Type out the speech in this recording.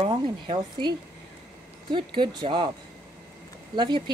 And healthy. Good, good job. Love you, people.